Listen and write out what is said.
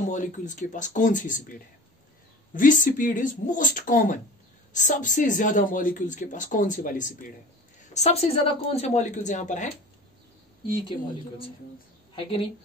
Molecules के पास कौन सी speed है, which speed is most common, सबसे ज्यादा मॉलिक्यूल्स के पास कौन सी वाली स्पीड है, सबसे ज्यादा कौन से मॉलिक्यूल्स यहां पर हैं, ई के मॉलिक्यूल्स हैं, है कि नहीं।